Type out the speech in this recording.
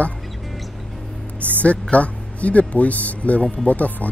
Secar e depois levam para o Botafogo.